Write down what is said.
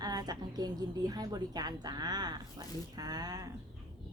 อาณาจักรกางเกงยินดีให้บริการจ้าสวัสดีค่ะ